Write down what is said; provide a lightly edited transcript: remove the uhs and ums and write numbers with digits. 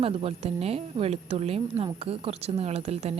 അതുപോലെ തന്നെ വെളുത്തുള്ളിയും നമുക്ക് കുറച്ച് നീളത്തിൽ തന്നെ